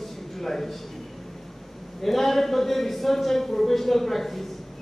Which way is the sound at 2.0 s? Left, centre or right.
Centre.